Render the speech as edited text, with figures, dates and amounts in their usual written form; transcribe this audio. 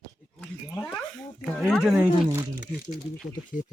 এইটা নে, এইটা নে, এইটা নে। কত খেয়ে।